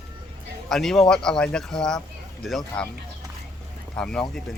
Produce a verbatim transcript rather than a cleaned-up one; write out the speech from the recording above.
อันนี้ว่าวัดอะไรนะครับ เดี๋ยวต้องถาม ถามน้องที่เป็น